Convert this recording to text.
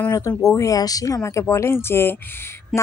আমি নতুন বউ হয়ে আসি, আমাকে বলে যে।